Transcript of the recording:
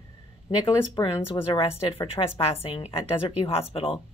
Nicholas Bruns was arrested for trespassing at Desert View Hospital.